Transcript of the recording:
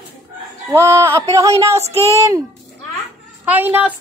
Wow, pero hang inaos skin. Ha? Hang inaos.